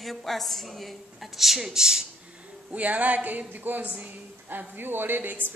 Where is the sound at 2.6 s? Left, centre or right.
Right.